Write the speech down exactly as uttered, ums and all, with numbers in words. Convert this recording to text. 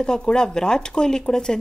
కూడా విరాట్ కోహ్లీ కూడా.